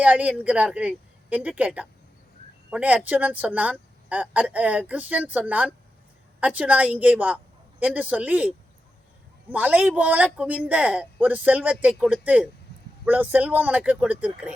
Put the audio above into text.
என்கிறார்கள் என்று கேட்டான். உடனே அர்ச்சுனன் சொன்னான், கிருஷ்ணன் சொன்னான், அர்ச்சுனா இங்கே வா என்று சொல்லி மலை போல குவிந்த ஒரு செல்வத்தை கொடுத்து, இவ்வளவு செல்வம் உனக்கு கொடுத்திருக்கிறேன்.